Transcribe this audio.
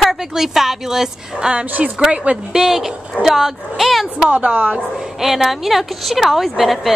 Perfectly fabulous. She's great with big dogs and small dogs, and you know, she could always benefit.